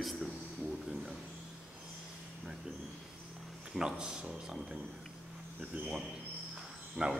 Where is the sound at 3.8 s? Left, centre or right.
Centre.